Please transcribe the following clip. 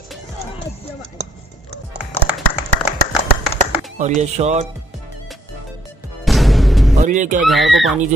और ये शॉट, और ये क्या झाड़ को पानी दे।